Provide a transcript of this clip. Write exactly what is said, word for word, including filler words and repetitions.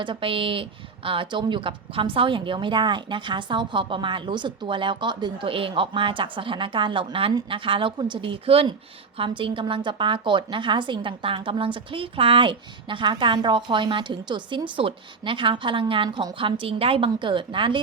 จะไป เอ่อจมอยู่กับความเศร้าอย่างเดียวไม่ได้นะคะ เศร้าพอประมาณรู้สึกตัวแล้วก็ดึงตัวเองออกมาจากสถานการณ์เหล่านั้นนะคะ แล้วคุณจะดีขึ้น ความจริงกำลังจะปรากฏนะคะ สิ่งต่างๆกำลังจะคลี่คลายนะคะ การรอคอยมาถึงจุดสิ้นสุดนะคะ พลังงานของความจริงได้บังเกิดนะ